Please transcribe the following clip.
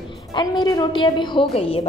And मेरी रोटियां भी हो गई है।